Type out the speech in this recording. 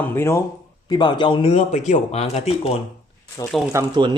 พี่น้อง พี่บ่าวจะเอาเนื้อไปเคี่ยวกับหางกะทิก่อน เราต้องตำส่วน